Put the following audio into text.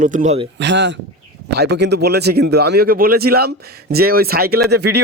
নতুনভাবে? হ্যাঁ। ভাইপো কিন্তু বলেছে, কিন্তু আমি ওকে বলেছিলাম যে ওই সাইকেলের যে ভিডিও।